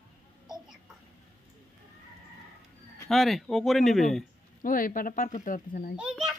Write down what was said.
আরে ও করে নেবে। ও এই পাটা পার করতে পারতেছে না।